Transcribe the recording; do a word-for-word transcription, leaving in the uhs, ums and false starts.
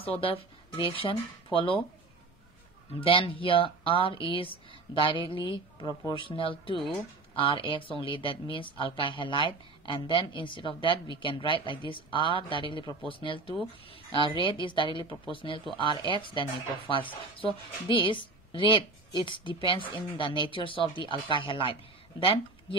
Order reaction follow. Then here R is directly proportional to R X only, that means alkyl halide. And then instead of that we can write like this, R directly proportional to uh, rate is directly proportional to R X, then nucleophiles. So this rate, it depends in the natures of the alkyl halide. Then here